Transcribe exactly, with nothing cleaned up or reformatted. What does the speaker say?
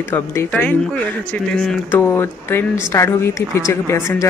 तो अब देख रही हूँ। तो ट्रेन स्टार्ट हो गई थी, पीछे के पैसेंजर।